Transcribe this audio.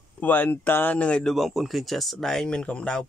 វ៉ែនតានឹងឲ្យដូចបងប្អូនឃើញជាក់ស្ដែងមានកម្ដៅ។